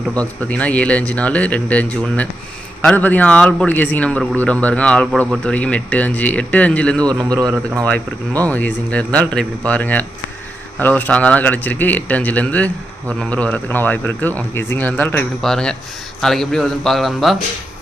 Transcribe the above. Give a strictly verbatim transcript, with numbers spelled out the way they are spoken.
Box பார்த்தீங்கன்னா ஏழு அஞ்சு நாலு ரெண்டு அஞ்சு ஒன்று. அடுத்து பார்த்தீங்கன்னா all board guessing number கொடுக்குறேன் பாருங்கள். ஆல் போர்டை பொறுத்த வரைக்கும் எட்டு அஞ்சு, எட்டு அஞ்சுலேருந்து ஒரு நம்பர் வர்றதுக்கான வாய்ப்பு இருக்குன்பா. உங்கள் கெஸிங்கில் இருந்தால் ட்ரை பண்ணி பாருங்கள். ஹலோ, ஸ்ட்ராங்காக தான் கிடச்சிருக்கு. எட்டு அஞ்சுலேருந்து ஒரு நம்பர் வர்றதுக்கான வாய்ப்பு இருக்குது. உங்கள் கெஸிங்கில் இருந்தாலும் ட்ரை பண்ணி பாருங்கள். நாளைக்கு எப்படி வருதுன்னு பார்க்கலான்பா.